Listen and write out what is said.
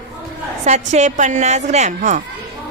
750 gram. हां.